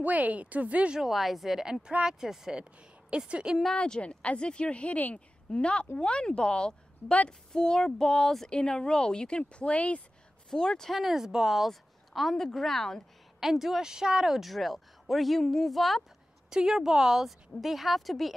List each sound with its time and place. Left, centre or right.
0.0 s speech: right
0.9 s speech: centre
2.0 s speech: centre
3.1 s speech: right
3.7 s a woman's voice: left
10.5 s speech: centre
11.0 s speech: centre
13.4 s speech: centre
16.4 s speech: centre